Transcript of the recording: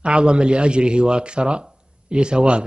أعظم لأجره وأكثر لثوابه.